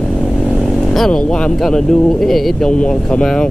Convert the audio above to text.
I don't know what I'm gonna do. It don't want to come out.